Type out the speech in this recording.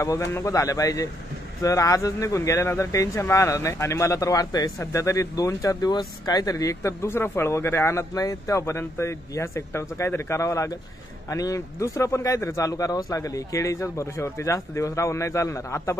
वगैरे नको झालं पाहिजे. जर आजच निघून गेल्यानंतर टेन्शन राहणार नाही. आणि मला तर वाटतंय सध्या तरी 2-4 दिवस काहीतरी एकतर दुसरं फळ वगैरे आणत नाही तेव्हापर्यंत ह्या सेक्टरचं काहीतरी करावं लागेल आणि दुसरं पण काहीतरी चालू करावंच लागेल. हे केळीच्याच भरोश्यावरती जास्त दिवस राहून नाही चालणार. आता.